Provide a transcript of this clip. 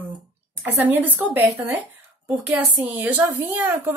essa minha descoberta, né? Porque assim, eu já vinha